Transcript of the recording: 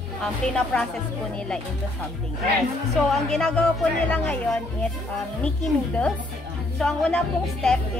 Pinaprocess po nila into something else. So, ang ginagawa po nila ngayon is Mickey noodles. So, ang una pong step